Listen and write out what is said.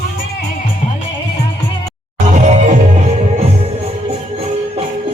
ભલે.